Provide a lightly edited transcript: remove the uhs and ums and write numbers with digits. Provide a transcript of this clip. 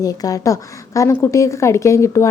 കേട്ടോ. കാരണം കുട്ടികൾക്ക് കടിക്കാൻ കിട്ടുവാ.